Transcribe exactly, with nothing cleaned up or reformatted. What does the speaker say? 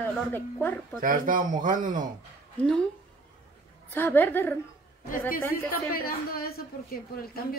Dolor de cuerpo. ¿Se ha estado mojando o no? No. Saber de, de Es que sí está siempre pegando eso porque por el cambio.